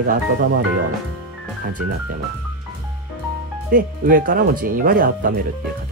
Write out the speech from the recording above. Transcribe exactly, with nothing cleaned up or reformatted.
が温まるような感じになってます。で、上からもじんわり温めるっていう形。